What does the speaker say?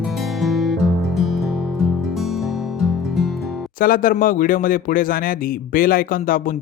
चला तर मग व्हिडिओमध्ये पुढे जाण्याआधी बेल आयकॉन दाबून.